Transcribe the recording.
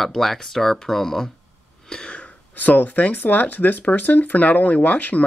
Black Star promo. So thanks a lot to this person for not only watching my